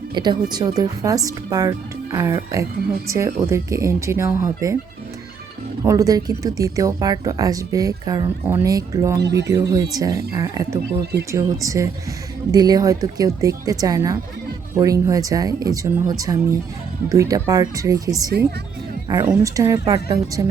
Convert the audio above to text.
এটা হচ্ছে ওদের ফার্স্ট পার্ট, আর এখন হচ্ছে ওদেরকে এন্ট্রি নেওয়া হবে। হলুদের কিন্তু দ্বিতীয় পার্টও আসবে, কারণ অনেক লং ভিডিও হয়ে যায়, আর এত বড় ভিডিও হচ্ছে দিলে হয়তো কেউ দেখতে চায় না, বোরিং হয়ে যায়। এই জন্য হচ্ছে আমি দুইটা পার্ট রেখেছি। আর অনুষ্ঠানের পার্টটা হচ্ছে আমি।